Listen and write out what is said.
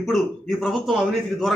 ఇప్పుడు ఈ ప్రభుత్వం అవినీతికి దూరం.